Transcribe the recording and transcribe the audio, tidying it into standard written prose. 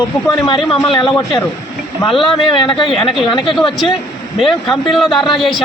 ఒప్పుకొని మరీ మమ్మల్ని ఎల్లగొట్టారు. మళ్ళా మేము వెనకకి వచ్చి మేము కంపెనీలో ధర్నా చేసాం.